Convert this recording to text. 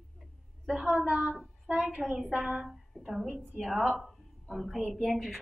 最后呢，3乘以3等于9，我们可以编织出。